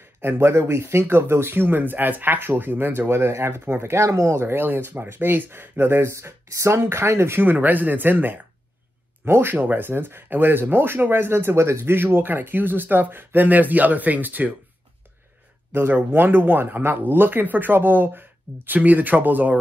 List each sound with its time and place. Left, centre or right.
0.2 s speech: right
15.7 s speech: right